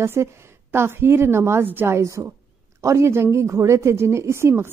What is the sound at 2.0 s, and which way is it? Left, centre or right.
A woman's voice, right.